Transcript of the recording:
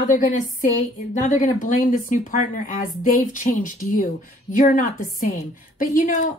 They're going to say, now they're going to blame this new partner as they've changed you. You're not the same. But you know,